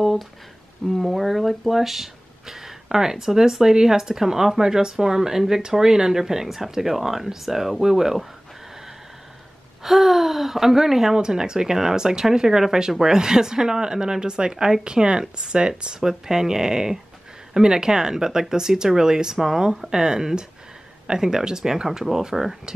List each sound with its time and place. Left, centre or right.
0.8 s speech: centre
9.8 s speech: centre